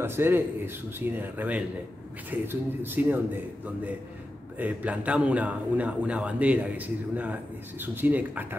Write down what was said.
Hacer es un cine rebelde, ¿viste? Es un cine donde plantamos una bandera, es decir, es un cine hasta